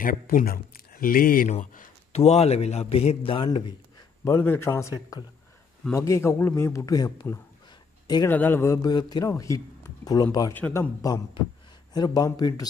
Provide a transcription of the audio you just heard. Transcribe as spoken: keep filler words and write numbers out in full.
හැප්පුණා. ලේ එනවා. තුවාල වෙලා බෙහෙත් දාන්න වෙයි. බලමු මේක ට්‍රාන්ස්ලේට් කරලා. මගේ කකුල මේ පුටුවේ හැප්පුණා. ඒකට අදාළ වර්බ් එකක් තියෙනවා හිට්. පුළුවන් පාවිච්චි නැත්නම් බම්ප්. එතකොට bump into.